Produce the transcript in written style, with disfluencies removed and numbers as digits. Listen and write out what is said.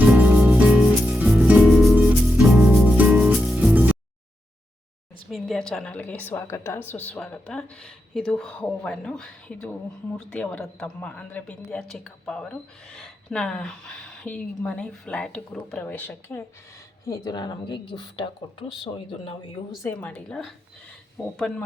ಬಿಂದ್ಯಾ ಚಾನಲ್ಗೆ ಸ್ವಾಗತ ಸುಸ್ವಾಗತ. ಇದು ಓವನ್ನು. ಇದು ಮೂರ್ತಿಯವರ ತಮ್ಮ, ಅಂದರೆ ಬಿಂದ್ಯಾ ಚಿಕ್ಕಪ್ಪ ಅವರು ಈ ಮನೆ ಫ್ಲ್ಯಾಟ್ ಗೃಹ ಪ್ರವೇಶಕ್ಕೆ ಇದನ್ನು ನಮಗೆ ಗಿಫ್ಟಾಗಿ ಕೊಟ್ಟರು. ಸೊ ಇದು ನಾವು ಯೂಸೇ ಮಾಡಿಲ್ಲ, ಓಪನ್.